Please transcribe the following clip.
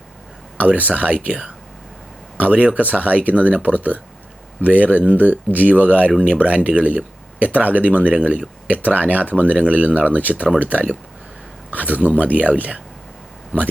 അവരെ സഹായിക്കുക. അവരെയൊക്കെ സഹായിക്കുന്നതിനപ്പുറത്ത് വേറെന്ത് ജീവകാരുണ്യ ബ്രാൻഡുകളിലും എത്ര അഗതി മന്ദിരങ്ങളിലും എത്ര അനാഥ മന്ദിരങ്ങളിലും നടന്ന് ചിത്രമെടുത്താലും അതൊന്നും മതിയാവില്ല.